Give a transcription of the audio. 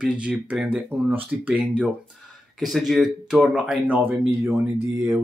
PSG prende uno stipendio che si aggira intorno ai 9 milioni di euro.